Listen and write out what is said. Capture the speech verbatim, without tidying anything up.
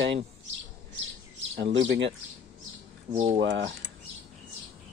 And lubing it will uh,